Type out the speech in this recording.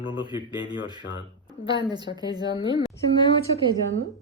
Sorumluluk yükleniyor şu an. Ben de çok heyecanlıyım. Şimdi Memo çok heyecanlı.